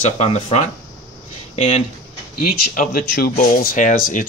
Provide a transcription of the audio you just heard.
Up on the front, and each of the two bowls has its